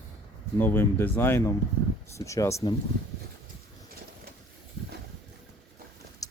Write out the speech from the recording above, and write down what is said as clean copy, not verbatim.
Новим дизайном, сучасним.